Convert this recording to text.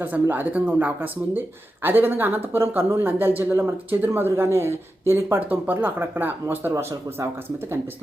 సమయంలో అధికంగా ఉండే అవకాశం ఉంది. అదేవిధంగా అనంతపురం, కర్నూలు, నంద్యాల జిల్లాలో మనకి చెదురుమదురుగానే తేలికపాటి తుంపర్లు, అక్కడక్కడ మోస్తరు వర్షాలు కురిసే అవకాశం అయితే కనిపిస్తుంది.